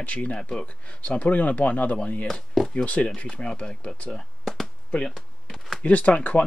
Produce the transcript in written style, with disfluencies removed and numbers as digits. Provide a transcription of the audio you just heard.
Actually in that book. So I'm probably going to buy another one yet. You'll see that in the future mailbag, but brilliant. You just don't quite